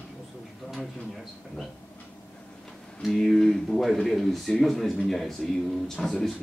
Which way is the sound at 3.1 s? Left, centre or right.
Centre.